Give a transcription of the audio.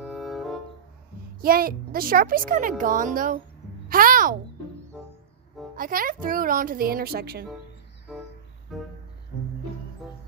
Yeah, the Sharpie's kind of gone though. How? I kind of threw it onto the intersection.